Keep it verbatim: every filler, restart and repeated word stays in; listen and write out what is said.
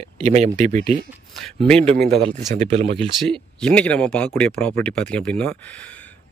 இமயம் DBT. மீண்டும் இந்த தளத்தில் சந்திப்பதில் மகிழ்ச்சி. இன்றைக்கி நம்ம பார்க்கக்கூடிய ப்ராப்பர்ட்டி பார்த்திங்க அப்படின்னா